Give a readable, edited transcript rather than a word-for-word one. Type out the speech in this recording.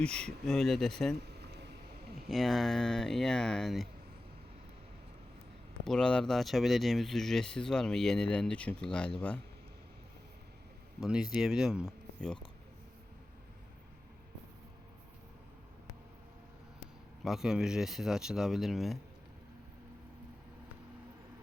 3 öyle desen ya, yani. Buralarda açabileceğimiz ücretsiz var mı? Yenilendi çünkü galiba. Bunu izleyebiliyor mu? Yok. Bakıyorum ücretsiz açılabilir mi?